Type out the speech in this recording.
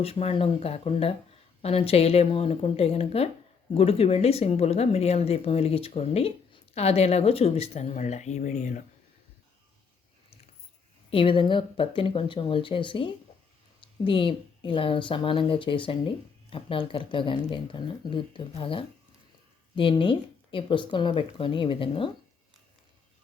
కూష్మాండం కాకుండా మనం చేయలేము అనుకుంటే కనుక గుడికి వెళ్ళి సింపుల్గా మిరియాల దీపం వెలిగించుకోండి. అది ఎలాగో చూపిస్తాను మళ్ళీ ఈ వీడియోలో. ఈ విధంగా పత్తిని కొంచెం ఒలిచేసి ఇది ఇలా సమానంగా చేసండి. అప్పడాల కర్రతో కానీ దేనితో దూత్తో బాగా దీన్ని ఈ పుస్తకంలో పెట్టుకొని ఈ విధంగా.